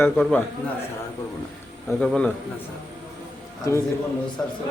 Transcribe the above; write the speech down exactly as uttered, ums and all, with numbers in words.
আর করবা? না স্যার, আর করবো না। আর করবা না? না স্যার। তুমি জীবন স্যার।